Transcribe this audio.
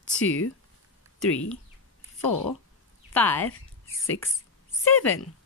2, 3, 4, 5, 6, 7.